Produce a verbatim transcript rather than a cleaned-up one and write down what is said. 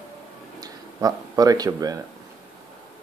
Ma parecchio bene.